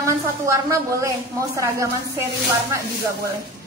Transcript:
Satu warna boleh, mau seragaman seri warna juga boleh.